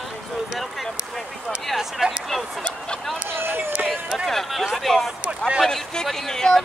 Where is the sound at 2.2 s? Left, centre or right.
Centre.